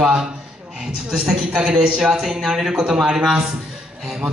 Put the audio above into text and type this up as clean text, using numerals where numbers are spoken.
は、ちょっとしたきっかけで幸せになれることもあります。もっ